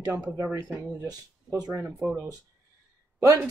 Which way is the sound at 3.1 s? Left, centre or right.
Right.